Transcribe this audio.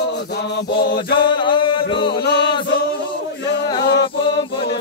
བཟང་པོ་ཇ་ལ་འགྲོ་ལ་སོ་ཡ་དཔོན་པོ།